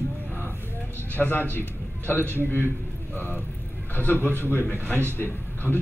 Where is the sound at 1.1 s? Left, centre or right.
Left.